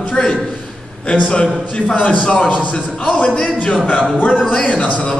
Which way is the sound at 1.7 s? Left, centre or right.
Left.